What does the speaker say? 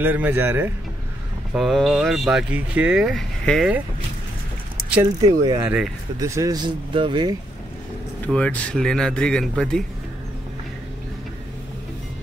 में जा रहे और बाकी के है चलते हुए आ रहे। तो this is the way towards Lenyadri Ganpati.